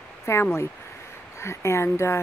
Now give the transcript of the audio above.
family. And